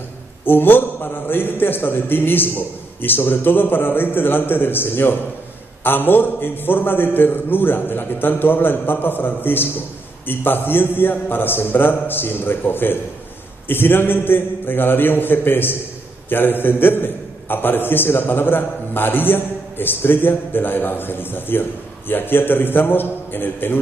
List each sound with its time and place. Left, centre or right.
0.5 s a man's voice: left